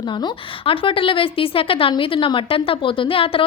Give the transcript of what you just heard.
Hot వాటర్లో వేసి తీసాక దాని మీద ఉన్న మట్టంతా పోతుంది. ఆ తర్వాత.